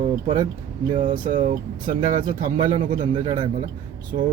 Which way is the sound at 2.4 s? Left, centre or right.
Centre.